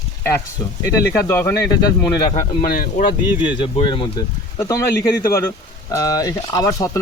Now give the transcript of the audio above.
100। এটা লেখার দরকার নেই, এটা জাস্ট মনে রাখা, মানে ওরা দিয়ে দিয়েছে বইয়ের মধ্যে, তো তোমরা লিখে দিতে পারো। আবার শর্ত।